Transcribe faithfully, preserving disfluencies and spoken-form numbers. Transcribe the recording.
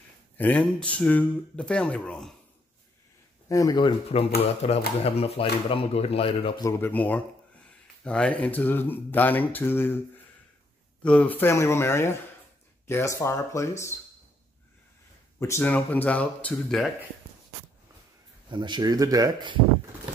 And into the family room. And let me go ahead and put on blue. I thought I was gonna have enough lighting, but I'm gonna go ahead and light it up a little bit more. All right, into the dining, to the, the family room area, gas fireplace, which then opens out to the deck. And I show you the deck.